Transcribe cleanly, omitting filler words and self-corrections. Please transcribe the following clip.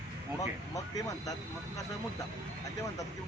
मग ते म्हणतात, मग कसं मुद्दा, आणि ते म्हणतात की.